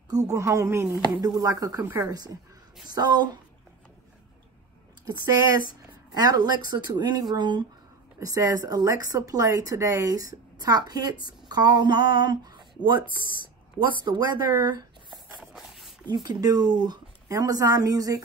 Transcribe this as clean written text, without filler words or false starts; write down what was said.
Google Home Mini and do like a comparison. So it says add Alexa to any room. It says Alexa play today's top hits, call mom, what's the weather. You can do Amazon Music.